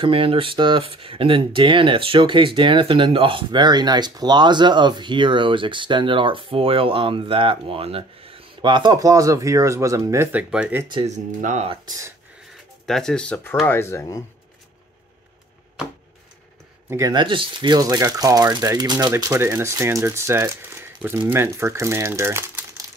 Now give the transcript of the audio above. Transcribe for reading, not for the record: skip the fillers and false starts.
Commander stuff. And then Danith, Showcase Danith, and then, oh, very nice, Plaza of Heroes, extended art foil on that one. Well, I thought Plaza of Heroes was a mythic, but it is not. That is surprising. Again, that just feels like a card that even though they put it in a standard set, was meant for Commander.